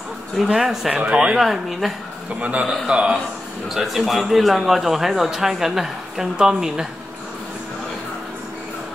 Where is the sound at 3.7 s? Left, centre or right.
Centre.